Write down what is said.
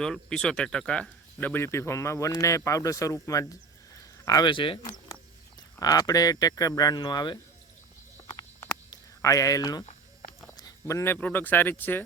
75% WP ફોર્મમાં, બંને powder સ્વરૂપમાં જ આવે છે. આ આપણે ટેક્ટર બ્રાન્ડનું આવે, આઈઆઈએલનું. બંને પ્રોડક્ટ સારી જ છે.